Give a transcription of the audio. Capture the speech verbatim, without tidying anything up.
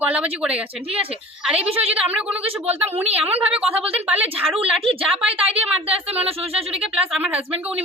গলাবাজি করে গেছেন, ঠিক আছে। আর এই বিষয়ে যদি আমরা কোনো কিছু বলতাম, উনি এমনভাবে কথা বলতেন, পারলে ঝাড়ু লাঠি যা পায় তাই দিয়ে মারতে আসতেন ওনার শ্বশুর শাশুড়িকে, প্লাস আমার হাজব্যান্ডকে উনি।